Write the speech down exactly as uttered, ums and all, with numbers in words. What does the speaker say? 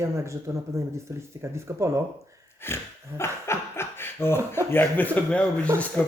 Janak, że to na pewno nie będzie stylistyka disco polo. O, jakby to miało być disco.